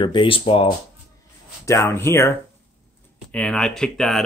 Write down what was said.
Baseball down here, and I picked that